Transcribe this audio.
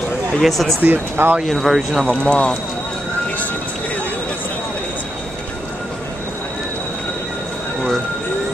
I guess it's the Italian version of a mall. Or